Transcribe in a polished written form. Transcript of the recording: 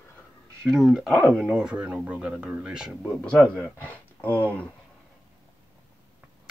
She don't, I don't even know if her and no bro got a good relationship. But besides that,